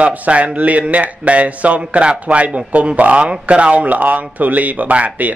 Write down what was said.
រាប់សែនលានអ្នកដែលសូមក្រាបថ្វាយបង្គំព្រះអង្គក្រោមល្អងធូលីព្រះបាទទៀត។